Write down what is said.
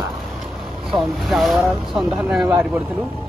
ଚାଉଳ ବରା ସନ୍ଧାନରେ ଆମେ ବାହାରି ପଡ଼ିଥିଲୁ।